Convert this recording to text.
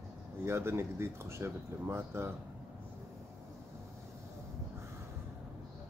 היד הנגדית חושבת למטה.